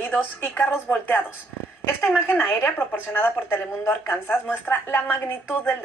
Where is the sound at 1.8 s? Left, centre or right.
Left.